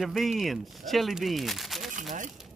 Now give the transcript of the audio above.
Beans, chili beans. That's nice.